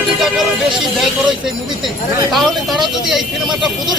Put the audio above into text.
টাকারও বেশি ব্যয় করা হয়েছে এই মুভিতে। তাহলে তারা যদি এই সিনেমাটা প্রদর্শন